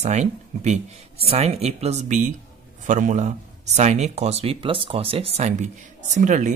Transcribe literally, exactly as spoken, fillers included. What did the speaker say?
Sin B. Sin A plus B formula, sin A cos B plus cos A sin B. Similarly,